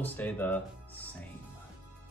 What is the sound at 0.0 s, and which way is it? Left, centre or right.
Speech, centre.